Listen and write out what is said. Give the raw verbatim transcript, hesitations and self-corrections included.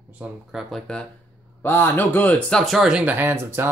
Or some crap like that. Ah, no good! Stop charging the hands of time!